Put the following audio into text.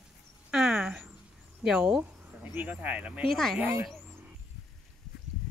เดี๋ยว ให้พี่เขาถ่ายแล้วแม่ พี่ถ่ายให้